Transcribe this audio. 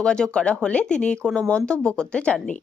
যোগাযোগ করা হলে তিনি কোনো মন্তব্য করতে চাননি।